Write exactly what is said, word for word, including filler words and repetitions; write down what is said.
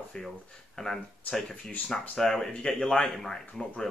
Battlefield and then take a few snaps there. If you get your lighting right, it can look really.